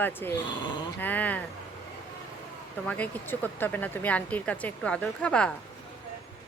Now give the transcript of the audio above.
আছে। হ্যাঁ, তোমাকে কিচ্ছু করতে হবে না, তুমি আন্টির কাছে একটু আদর খাবা।